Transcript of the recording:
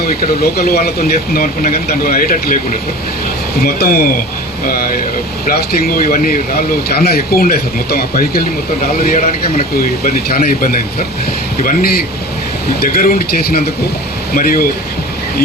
ఇక్కడ లోకల్ వాళ్ళతో చేస్తుందాం అనుకున్నాం కానీ దాంట్లో అయ్యేటట్టు లేకుండా సార్. మొత్తం ప్లాస్టింగ్ ఇవన్నీ రాళ్ళు చాలా ఎక్కువ ఉండే సార్. మొత్తం ఆ పైకి వెళ్ళి మొత్తం రాళ్ళు తీయడానికే మనకు ఇబ్బంది, చాలా ఇబ్బంది అయింది సార్. ఇవన్నీ దగ్గర ఉండి చేసినందుకు మరియు.